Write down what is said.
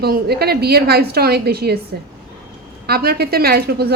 এবং এখানে বিয়ের ভাইবসটা অনেক বেশি এসছে। আপনার ক্ষেত্রে ম্যারেজ প্রপোজাল।